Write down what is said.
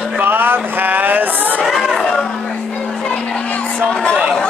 Bob has something.